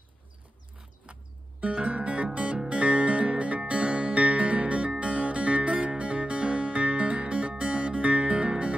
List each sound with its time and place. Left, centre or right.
1.1 s music: right